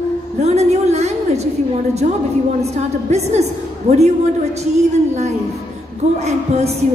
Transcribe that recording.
Learn a new language, if you want a job, if you want to start a business, what do you want to achieve in life? Go and pursue.